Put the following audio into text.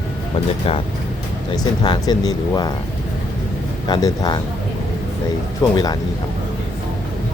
บรรยากาศ ในเส้นทางเส้นนี้หรือว่าการเดินทางในช่วงเวลานี้ครับ